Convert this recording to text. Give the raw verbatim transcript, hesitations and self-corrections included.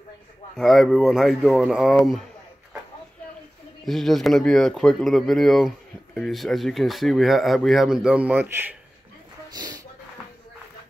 Hi everyone, how you doing? Um, this is just gonna be a quick little video. As you can see, we ha we haven't done much.